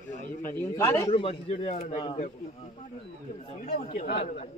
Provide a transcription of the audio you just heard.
కానీ మంచి చెడు. సీడే ముఖ్యం.